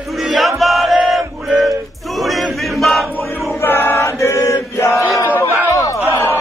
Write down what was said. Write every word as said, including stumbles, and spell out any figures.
Tuliyambala engule, tulivimba mu Uganda empya.